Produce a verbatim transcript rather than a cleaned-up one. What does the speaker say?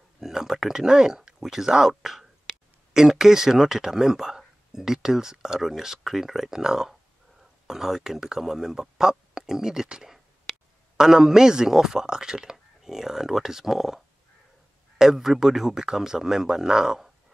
number twenty-nine, which is out. In case you're not yet a member, details are on your screen right now on how you can become a member pop immediately. An amazing offer, actually. Yeah, and what is more, everybody who becomes a member now